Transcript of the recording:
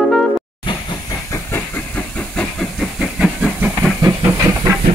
(no speech)